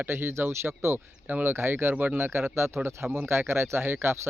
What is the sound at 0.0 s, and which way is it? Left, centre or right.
Speech, right.